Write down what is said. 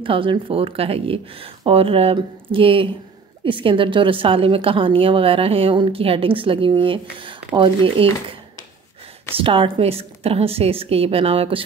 2004 का है ये। और ये इसके अंदर जो रसाले में कहानियाँ वगैरह हैं उनकी हेडिंग्स लगी हुई हैं। और ये एक स्टार्ट में इस तरह से इसके ये बना हुआ है कुछ।